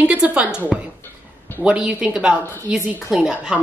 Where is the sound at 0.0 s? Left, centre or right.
Centre.